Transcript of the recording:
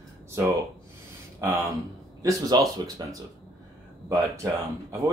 So this was also expensive, but I've always